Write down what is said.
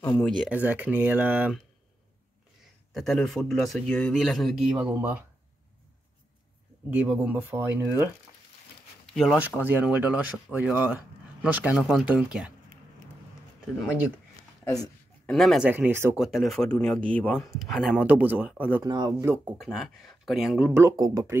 Amúgy ezeknél, tehát előfordul az, hogy véletlenül gévagomba faj nő. Ugye a laska az ilyen oldalas, hogy a laskának van tönkje. Tehát mondjuk ez nem ezeknél szokott előfordulni a géva, hanem a dobozó, azoknál a blokkoknál. Akkor ilyen blokkokba.